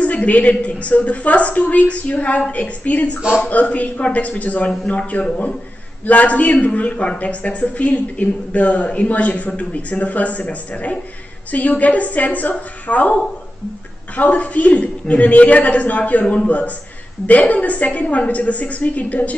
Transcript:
Is the graded thing. So the first 2 weeks you have experience of a field context which is on not your own, largely in rural context. That's the field in the immersion for 2 weeks in the first semester, right? So you get a sense of how the field in an area that is not your own works. Then in the second one, which is the 6-week internship,